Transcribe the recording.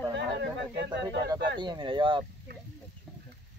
Está rico acá platillo, mira, lleva.